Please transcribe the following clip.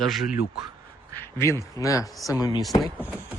Даже люк. Він не семимісний.